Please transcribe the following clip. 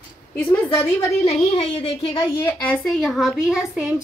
इसमें जरी वरी नहीं है, ये देखिएगा, ये ऐसे यहाँ भी है सेम।